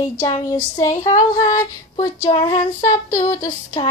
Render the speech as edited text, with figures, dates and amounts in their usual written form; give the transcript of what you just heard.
Jump, you say how high, put your hands up to the sky.